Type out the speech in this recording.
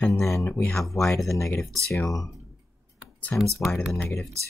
And then we have y to the negative 2 times y to the negative 2.